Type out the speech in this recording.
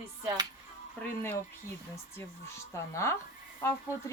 При необхідності в штанах, а в потрібності.